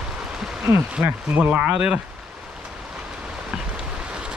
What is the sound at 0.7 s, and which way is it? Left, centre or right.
Speech, right.